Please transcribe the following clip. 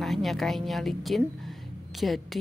Tanahnya kainnya licin, jadi.